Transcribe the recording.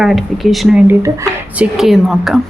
ക്ലാരിഫിക്കേഷന് വേണ്ടിയിട്ട് ചെക്ക് ചെയ്ത് നോക്കാം.